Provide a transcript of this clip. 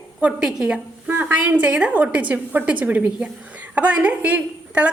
ഒട്ടിക്കുക, iron ചെയ്ത് ഒട്ടിച്ച് പിടിപ്പിക്കുക. അപ്പോൾ അതിന്റെ ഈ